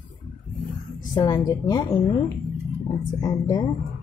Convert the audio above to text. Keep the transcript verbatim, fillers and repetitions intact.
Selanjutnya ini masih ada.